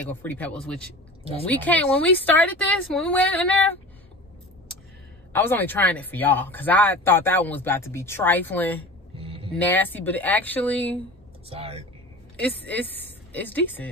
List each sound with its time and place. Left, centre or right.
0.0 s speech: centre
5.3 s speech: centre
9.1 s a sound: right
9.6 s speech: centre
11.4 s speech: right
12.6 s a woman's voice: centre